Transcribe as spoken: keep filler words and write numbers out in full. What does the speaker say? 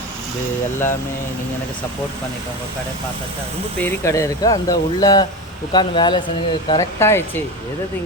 இது எல்லாமே நீங்கள் எனக்கு சப்போர்ட் பண்ணிக்கோங்க. கடை பார்த்தாச்சா? ரொம்ப பெரிய கடை இருக்குது. அந்த உள்ளே உட்காந்து வேலை செஞ்சு கரெக்டாக ஆயிடுச்சு. எது.